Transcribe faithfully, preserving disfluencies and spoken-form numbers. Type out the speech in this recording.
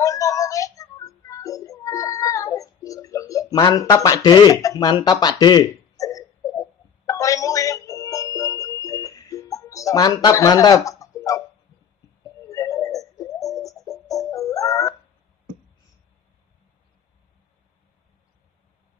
Mantap Pak D, mantap Pak D. Mantap, mantap.